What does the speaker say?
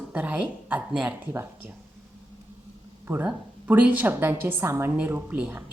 उत्तर आहे आज्ञार्थी वाक्य. पुढं, पुढील शब्दांचे सामान्य रूप लिहा.